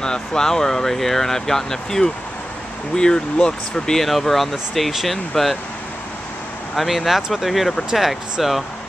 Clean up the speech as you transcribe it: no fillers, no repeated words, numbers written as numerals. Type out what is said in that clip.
A flower over here, and I've gotten a few weird looks for being over on the station, but I mean, that's what they're here to protect, so.